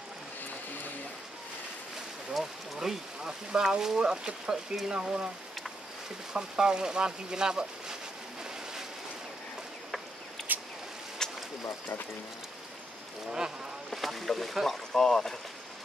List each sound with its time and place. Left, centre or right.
2.3 s speech: centre
6.3 s speech: centre
10.5 s vehicle: right
11.2 s a sound: centre
13.8 s speech: centre